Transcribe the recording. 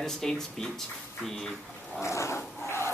States beat the